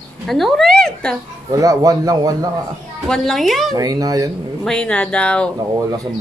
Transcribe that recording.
Ano, Ret? Wala, one lang, one lang ah. One lang yan. Mahina yan. Mahina daw. Nakuha lang sa.